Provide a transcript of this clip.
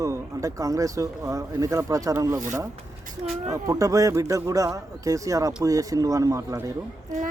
అంటే కాంగ్రెస్ ఎన్నికల ప్రచారంలో కూడా పుట్టబోయే బిడ్డకు కూడా కేసీఆర్ అప్పు చేసిండు అని మాట్లాడారు.